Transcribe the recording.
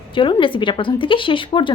চলুন রেসিপিটা প্রথম থেকে শেষ পর্যন্ত।